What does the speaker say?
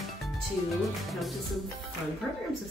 to come to some fun programs with